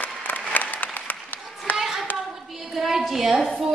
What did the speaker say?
Tonight I thought it would be a good idea for